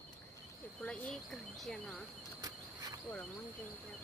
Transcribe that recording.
Thì cô lấy ít cần chia nó. Cô là mong chia.